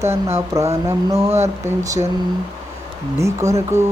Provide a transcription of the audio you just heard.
తన ప్రాణంను అర్పించెన్. నీ కొరకు.